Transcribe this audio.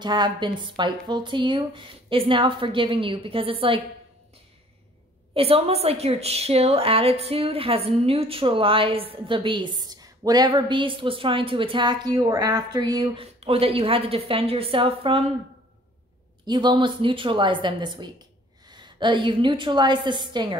To have been spiteful to you is now forgiving you, because it's like, it's almost like your chill attitude has neutralized the beast. Whatever beast was trying to attack you or after you, or that you had to defend yourself from, you've almost neutralized them this week. You've neutralized the stinger.